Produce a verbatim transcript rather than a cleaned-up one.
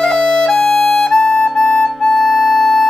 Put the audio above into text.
(no speech)